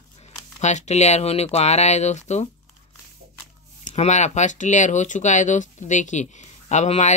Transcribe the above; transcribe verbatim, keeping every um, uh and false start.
First layer होने को आ रहा है दोस्तों। हमारा फर्स्ट लेयर हो चुका है दोस्तों। देखिए अब हमारे।